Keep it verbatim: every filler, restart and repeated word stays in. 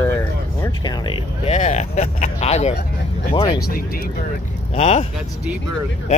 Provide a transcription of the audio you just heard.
Orange County. Yeah. Hi there. Good morning. It's actually D-Berg. Huh? That's D-Berg.